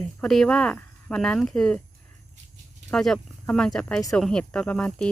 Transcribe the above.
พอดีว่าวันนั้นคือ เราจะกำลังจะไปส่งเห็ดตอนประมาณตี